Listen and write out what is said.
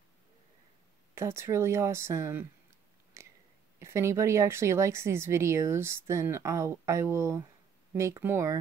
That's really awesome. If anybody actually likes these videos, then I will make more.